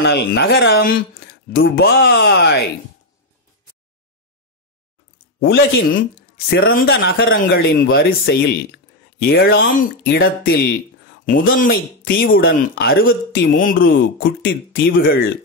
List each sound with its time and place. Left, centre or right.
0.0 s a man's voice: left
5.4 s a man's voice: left
13.8 s speech: left
14.7 s a man's voice: left